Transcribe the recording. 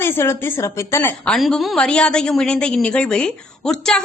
செலுத்தி சிறப்பித்தனர். அன்பும் மரியாதையும் இணைந்த இந்நிகழ்வில் உற்சாக.